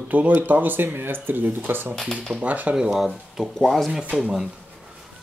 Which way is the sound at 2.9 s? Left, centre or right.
Centre.